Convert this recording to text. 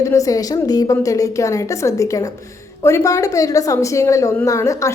ശേഷം ദീപം തെളിയിക്കാനായിട്ട് ശ്രദ്ധിക്കണം. ഒരുപാട് പേരുടെ സംശയങ്ങളിൽ ഒന്നാണ്.